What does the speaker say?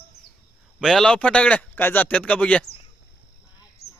भैया, लाव फटाकड्या, काय जात्यात का बघूया.